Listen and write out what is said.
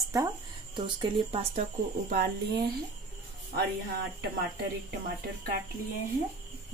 तो उसके लिए पास्ता को उबाल लिए हैं और यहाँ टमाटर, एक टमाटर काट लिए हैं।